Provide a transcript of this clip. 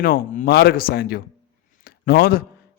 માર્ગ સાંધ્યો. નોંધ.